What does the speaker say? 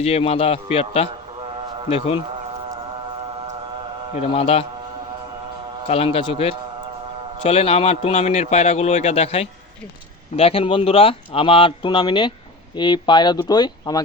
যে মাদা পেয়ারটা দেখুন, এটা মাদা কালাঙ্কা চোখের। চলেন আমার টুর্নামেন্টের পায়রাগুলো এটা দেখাই। দেখেন বন্ধুরা, আমার টুর্নামেন্টে এই পায়রা দুটোই আমাকে।